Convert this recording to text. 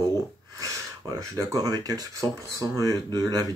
Voilà, je suis d'accord avec elle 100% de la vidéo.